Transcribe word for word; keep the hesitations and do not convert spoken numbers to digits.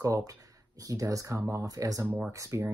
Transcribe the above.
Sculpt, he does come off as a more experienced.